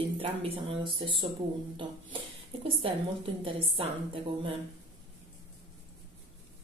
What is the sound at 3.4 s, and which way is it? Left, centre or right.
A woman's voice, right.